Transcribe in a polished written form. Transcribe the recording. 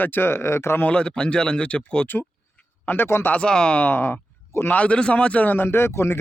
వచ్చే క్రమంలో అయితే పనిచేయాలని చెప్పి చెప్పుకోవచ్చు. అంటే కొంత నాకు తెలిసిన సమాచారం ఏంటంటే కొన్ని.